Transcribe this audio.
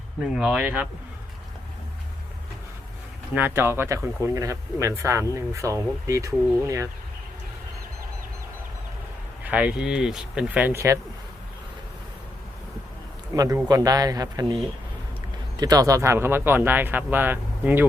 100นะครับ หน้าจอก็จะคุ้นๆกันนะครับ เหมือน312พวก D2 เนี่ยครับใครที่เป็นแฟนแคท มาดูก่อนได้นะครับคันนี้ ติดต่อสอบถามเข้ามาก่อนได้ครับว่ายังอยู่